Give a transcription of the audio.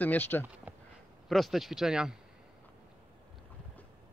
Tym jeszcze proste ćwiczenia.